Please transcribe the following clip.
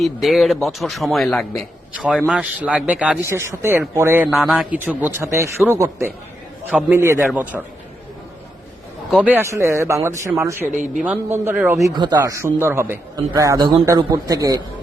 1.5 বছর সময় লাগবে, 6 মাস লাগবে কাজই শেষ হতে, এরপরে নানা কিছু গোছাতে শুরু করতে, সব মিলিয়ে 1.5 বছর। কবে আসলে বাংলাদেশের মানুষের এই বিমানবন্দরের অভিজ্ঞতা সুন্দর হবে? প্রায় আধা ঘন্টার উপর থেকে।